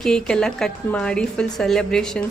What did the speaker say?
Cake ಎಲ್ಲ cut ಮಾಡಿ full celebration.